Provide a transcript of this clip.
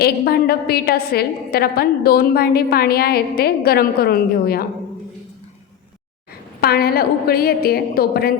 एक भांडं पीठ असेल तर आपण 2 भांडी पाणी आहे ते गरम करून घेऊया. पाण्याला उकळी येते तोपर्यंत.